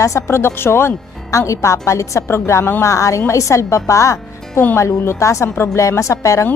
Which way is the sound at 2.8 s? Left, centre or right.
Left.